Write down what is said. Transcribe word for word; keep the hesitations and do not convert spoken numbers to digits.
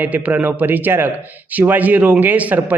नेते प्रणव परिचारक, शिवाजी रोंगे, सरपंच.